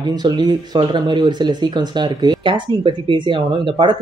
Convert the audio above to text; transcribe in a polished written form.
அப்படின்னு சொல்லி சொல்கிற மாதிரி ஒரு சில சீக்வன்ஸ்லாம் இருக்குது. கேஸ்டிங் பற்றி பேசி ஆகணும். இந்த படத்தில்.